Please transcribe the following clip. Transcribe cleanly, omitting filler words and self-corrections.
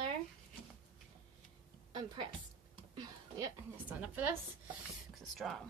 Impressed. Yep, I'm gonna stand up for this because it's strong.